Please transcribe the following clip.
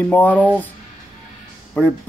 Models, but it